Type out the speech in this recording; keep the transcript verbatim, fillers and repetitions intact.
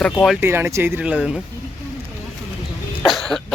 എത്ര ക്വാളിറ്റിയിലാണ് ചെയ്തിട്ടുള്ളതെന്ന്.